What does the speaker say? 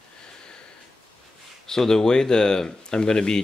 So the way I'm going to be